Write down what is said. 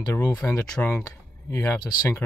The roof and the trunk, you have to